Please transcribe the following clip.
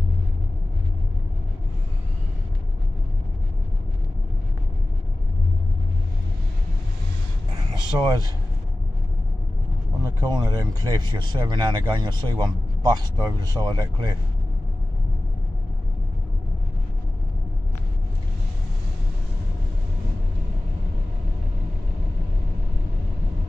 And the size on the corner of them cliffs, you'll see every now and again you'll see one bust over the side of that cliff.